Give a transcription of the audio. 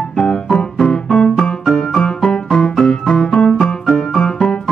(no speech)